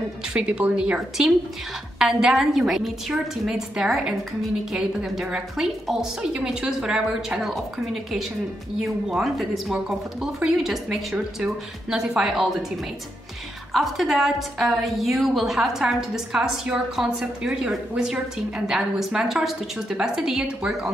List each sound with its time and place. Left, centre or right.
0.3 s speech: centre
2.0 s a woman's voice: centre
13.7 s a woman's voice: centre